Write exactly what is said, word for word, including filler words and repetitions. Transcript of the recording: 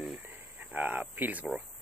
Uh, Hillsborough.